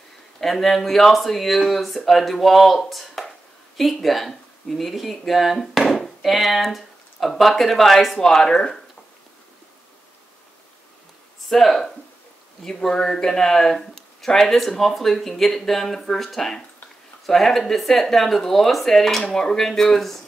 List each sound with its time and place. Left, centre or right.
0.4 s speech: centre
8.2 s speech: centre
11.4 s speech: centre